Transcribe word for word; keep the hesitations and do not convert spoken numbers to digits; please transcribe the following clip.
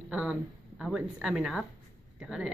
Um, I wouldn't, I mean, I've done it.